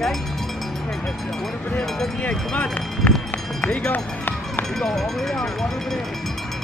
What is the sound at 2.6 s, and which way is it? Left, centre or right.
Speech, centre.